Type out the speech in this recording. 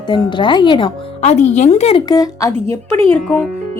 இடம். அது எங்க இருக்கு, அது எப்படி இருக்கும்?